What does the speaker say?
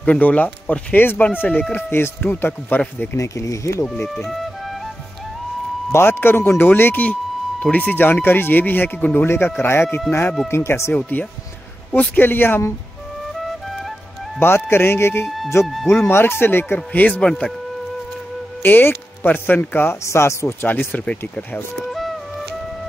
Gondola और phase 1 से लेकर फेज़ 2 तक बर्फ़ देखने के लिए ही लोग लेते हैं। बात करूं गंडोले की, थोड़ी सी जानकारी ये भी है कि गंडोले का किराया कितना है, बुकिंग कैसे होती है। उसके लिए हम बात करेंगे कि जो गुलमार्ग से लेकर फेज़ 1 तक एक पर्सन का 740 रुपये टिकट है उसका।